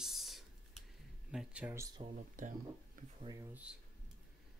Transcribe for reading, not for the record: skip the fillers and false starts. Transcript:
And I charged all of them before use.